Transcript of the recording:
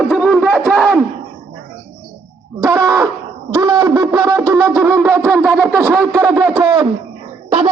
জীবন দিয়েছেন, যারা জুলাই বিপ্লবের জন্য জীবন দিয়েছেন, যাদেরকে শহীদ করে দিয়েছেন, তাদের।